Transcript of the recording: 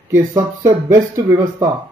कि सबसे बेस्ट व्यवस्था।